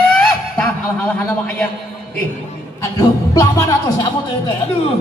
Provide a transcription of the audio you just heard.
Tah alah-alah mah aya. Ih, Aduh. Belah mana tuh si Amu teh? Aduh.